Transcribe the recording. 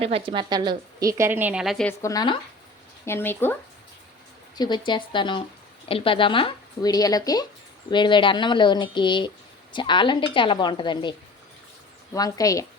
పచ్చిమెత్తళ్ళు. ఈ కర్రీ నేను ఎలా చేసుకున్నానో నేను మీకు చూపించేస్తాను. వెళ్ళిపోదామా వీడియోలోకి? వేడివేడి అన్నంలోనికి చాలా అంటే చాలా బాగుంటుందండి వంకాయ.